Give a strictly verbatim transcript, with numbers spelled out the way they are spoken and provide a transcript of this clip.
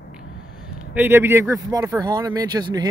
Hey, W D N Griffin from AutoFair Honda, Manchester, New Hampshire.